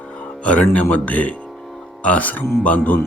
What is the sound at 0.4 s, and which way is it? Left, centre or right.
Speech, left.